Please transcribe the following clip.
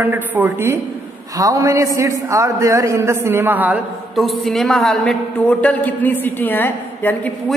440। How many seats are there in the cinema hall? तो उस cinema hall में total कितनी सीटें हैं, यानी कि पूरे।